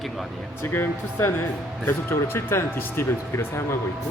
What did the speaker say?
거 아니에요? 지금 투싼은 계속적으로 7단 DCT 변속기를 사용하고 있고.